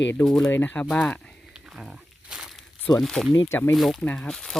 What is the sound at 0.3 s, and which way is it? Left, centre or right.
Speech, centre.